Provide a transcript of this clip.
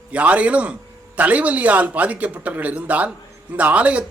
யாரேனும் தலைவலியால் பாதிக்கப்பட்டவர்கள் இருந்தால் இந்த ஆலய.